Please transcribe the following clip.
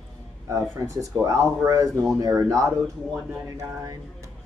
Francisco Alvarez, Nolan Arenado to 199.